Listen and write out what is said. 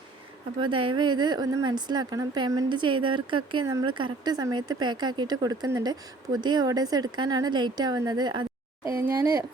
അപ്പോൾ ദയവ് ചെയ്ത് ഒന്ന് മനസ്സിലാക്കണം. പേയ്മെൻറ്റ് ചെയ്തവർക്കൊക്കെ നമ്മൾ കറക്റ്റ് സമയത്ത് പാക്കാക്കിയിട്ട് കൊടുക്കുന്നുണ്ട്. പുതിയ ഓർഡേഴ്സ് എടുക്കാനാണ് ലേറ്റ് ആവുന്നത്. അത് ഞാൻ.